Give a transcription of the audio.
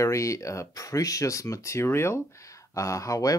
Very precious material. However,